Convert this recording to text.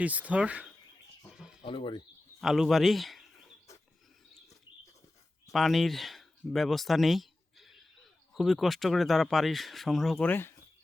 স্তর আলুবাড়ি। পানির ব্যবস্থা নেই, খুবই কষ্ট করে তারা পানি সংগ্রহ করে।